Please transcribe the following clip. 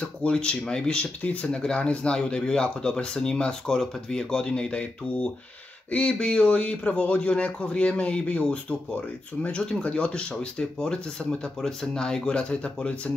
Sa kulićima i više ptice na grani znaju da je bio jako dobar sa njima skoro pa 2 godine i da je tu i bio i provodio neko vrijeme i bio uz tu porodicu. Međutim, kad je otišao iz te porodice, sad mu je ta porodica najgora, sad je ta porodica.